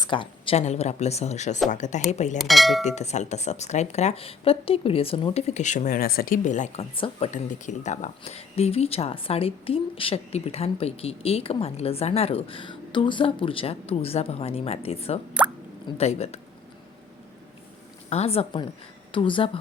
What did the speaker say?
नमस्कार, चॅनलवर आपलं सहर्ष स्वागत आहे. पहिल्यांदाच भेट देत असाल तर सबस्क्राईब करा. प्रत्येक व्हिडिओचं नोटिफिकेशन मिळवण्यासाठी बेल आयकॉनचं बटन देखील दाबा. देवीच्या 3.5 शक्तिपीठांपैकी एक मानलं जाणारं तुळजापूरच्या तुळजाभवानी मातेचं दैवत. आज आपण तुळजा.